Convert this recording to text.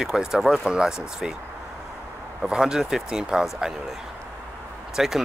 Equates to a Roadfund licence fee of £115 annually. Taking